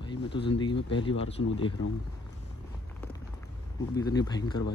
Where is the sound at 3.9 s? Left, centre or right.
Centre.